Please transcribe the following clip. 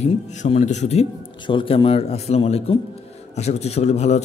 সম্মানিত সুধী, সকলকে আমার আসসালামু আলাইকুম। আশা করছি সকলে ভালো।